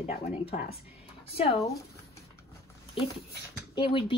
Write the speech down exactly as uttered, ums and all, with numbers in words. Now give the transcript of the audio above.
That one in class. So if it would be